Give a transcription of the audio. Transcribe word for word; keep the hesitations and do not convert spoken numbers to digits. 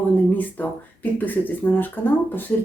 Місто. Підписуйтесь на наш канал, поширюйте.